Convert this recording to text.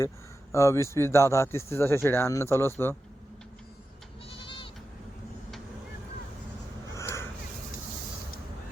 20-20, 10-10, 30-30 अशा शेळ्या आणणं चालू असतं.